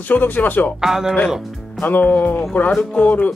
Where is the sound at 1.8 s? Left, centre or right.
Left.